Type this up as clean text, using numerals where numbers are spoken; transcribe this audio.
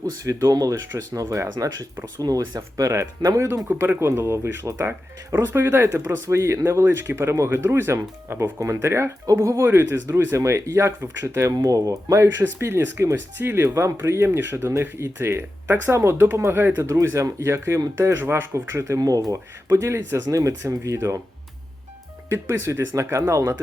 Усвідомили щось нове, а значить, просунулися вперед. На мою думку, переконливо вийшло, так? Розповідайте про свої невеличкі перемоги друзям або в коментарях, обговорюйте з друзями, як ви вчите мову. Маючи спільні з кимось цілі, вам приємніше до них йти. Так само допомагайте друзям, яким теж важко вчити мову. Поділіться з ними цим відео. Підписуйтесь на канал, натискайте.